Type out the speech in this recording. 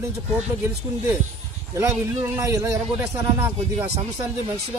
నుంచి కోర్టులో గెలుచుకుంది. ఇలా ఇల్లు ఉన్నాయి, ఇలా ఎరగొట్టేస్తానన్నా కొద్దిగా సమస్య అనేది మనిషిగా.